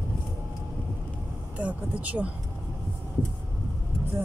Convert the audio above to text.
Так, это что?